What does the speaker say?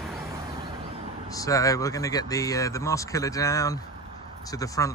So we're going to get the moss killer down to the front.